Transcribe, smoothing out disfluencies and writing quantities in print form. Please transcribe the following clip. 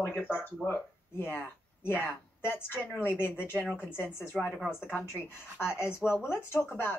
Want to get back to work. Yeah. That's generally been the general consensus right across the country as well. Well, let's talk about